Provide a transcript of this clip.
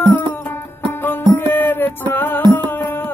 অঙ্গের ছায়া।